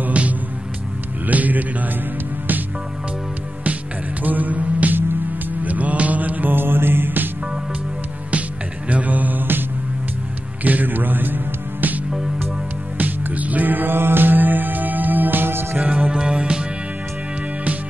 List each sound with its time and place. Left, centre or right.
0.1 s music: right
1.2 s speech: right
4.2 s music: right
5.6 s mantra: right
6.5 s mantra: right
8.3 s music: right
10.6 s music: right
15.8 s music: right
16.2 s music: right